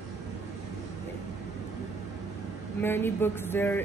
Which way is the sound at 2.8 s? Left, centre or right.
Centre.